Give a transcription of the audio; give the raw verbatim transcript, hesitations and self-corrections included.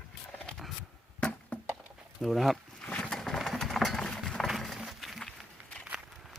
ดูนะครับ